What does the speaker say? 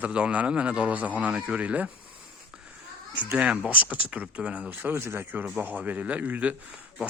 Qadrdonlarim, mana darvozaxonani ko'ringlar. Juda ham boshqacha turibdi mana, do'stlar, o'zinglar ko'rib baho beringlar. Uyni.